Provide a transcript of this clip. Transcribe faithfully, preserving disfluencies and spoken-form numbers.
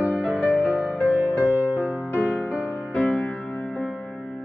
(no speech)